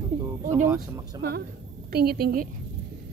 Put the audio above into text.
Ujung semak-semak. Tinggi-tinggi.